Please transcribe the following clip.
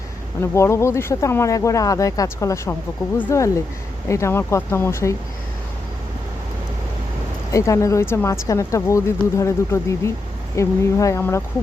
মানে বড় বৌদির সাথে আমার একবারে আদায় কাঁচকলার সম্পর্ক, বুঝতে পারলে? এটা আমার কর্তামশাই। এখানে রয়েছে মাঝখানে একটা বৌদি, দুধারে দুটো দিদি। এমনি ভাই আমরা খুব।